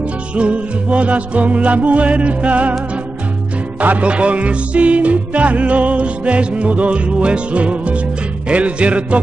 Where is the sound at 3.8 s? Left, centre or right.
Right.